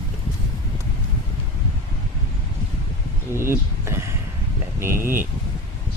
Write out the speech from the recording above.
แบบนี้